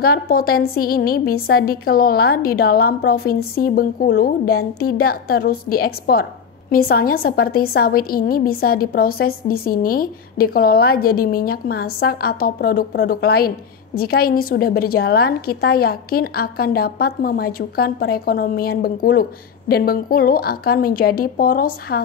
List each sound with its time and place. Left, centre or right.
0.0 s a woman's voice: left